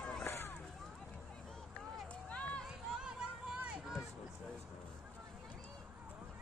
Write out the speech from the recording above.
She did make a good save.